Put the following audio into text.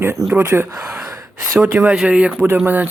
Короче, сьогодні ввечері, як буде в мене.